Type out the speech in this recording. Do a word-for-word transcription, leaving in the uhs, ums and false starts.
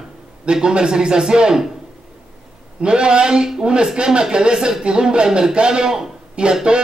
De comercialización. No hay un esquema que dé certidumbre al mercado y a todos.